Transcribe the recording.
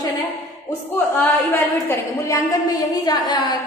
है उसको इवैल्यूएट करेंगे। मूल्यांकन में यही।